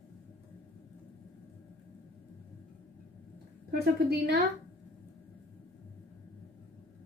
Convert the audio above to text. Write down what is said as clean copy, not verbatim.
थोड़ा सा पुदीना।